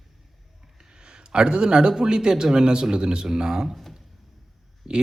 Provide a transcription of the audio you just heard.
அடுத்தது நடுப்புள்ளி தேற்றம் என்ன சொல்லுதுன்னு சொன்னால்,